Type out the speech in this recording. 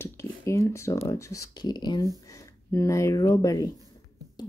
To key in, so I'll just key in Nairobi.